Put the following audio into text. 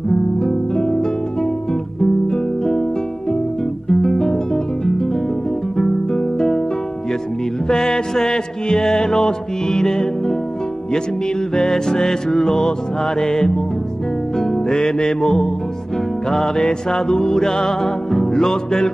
10.000 veces que los tiren, 10.000 veces los haremos. Tenemos cabeza dura los del